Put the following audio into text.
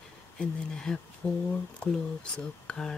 And then I have 4 cloves of garlic.